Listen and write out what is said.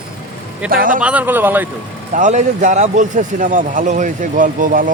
এটা একটা বাজার করলে ভালো হইতো। তাহলে এই যে যারা বলছে সিনেমা ভালো হয়েছে, গল্প ভালো।